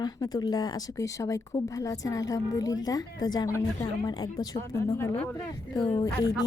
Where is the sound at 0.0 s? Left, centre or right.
Centre.